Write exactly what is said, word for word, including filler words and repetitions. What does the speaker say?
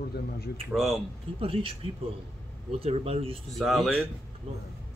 From People, rich people. What everybody used to be solid rich. No.